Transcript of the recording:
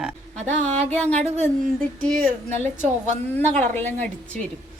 അതാകെ അങ്ങോട്ട് വെന്തിട്ട് നല്ല ചുവന്ന കളറിലങ്ങ് അടിച്ച് വരും.